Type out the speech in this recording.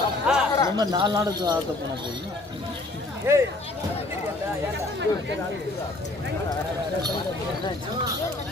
இந்த மாதிரி 4 நாடுக்கு ஆட்ட போனால் போதும்.